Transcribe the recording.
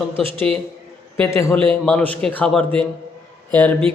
সন্তুষ্টি পেতে হলে মানুষকে খাবার দিন, এর।